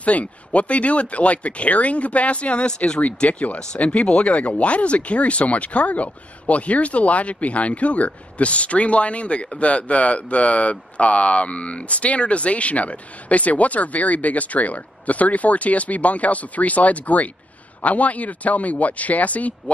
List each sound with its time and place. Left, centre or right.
0.0 s speech: left
3.3 s speech: left
3.5 s speech: left